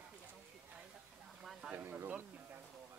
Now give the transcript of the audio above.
คือจะต้องปิดไว้สัก2 วัน ใช่แมงร่ม